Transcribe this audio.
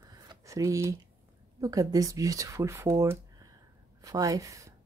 3. Look at this beautiful 4, 5.